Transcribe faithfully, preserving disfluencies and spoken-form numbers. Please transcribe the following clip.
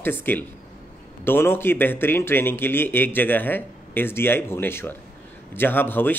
Skill दोनों की बेहतरीन ट्रेनिंग के लिए एक जगह है S D I Bhubaneswar, जहां भविष्य।